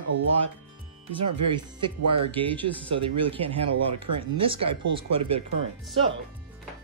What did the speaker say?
A lot. These aren't very thick wire gauges, so they really can't handle a lot of current. And this guy pulls quite a bit of current. So